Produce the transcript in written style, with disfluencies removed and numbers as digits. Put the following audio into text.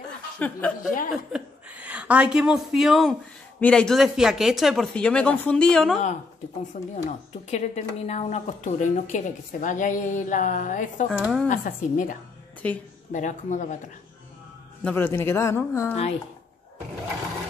Chiquilla. ¡Ay, qué emoción! Mira, y tú decías que esto es por si yo me confundí o no. No, estoy confundido, no. Tú quieres terminar una costura y no quieres que se vaya ahí eso, haz así, mira. Sí. Verás cómo da para atrás. No, pero tiene que dar, ¿no? Ah. Ahí.